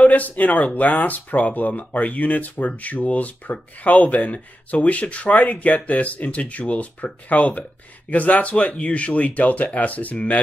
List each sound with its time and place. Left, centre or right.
0.0 s speech: left